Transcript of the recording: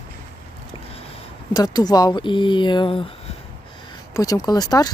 Дратував. І потім, коли старша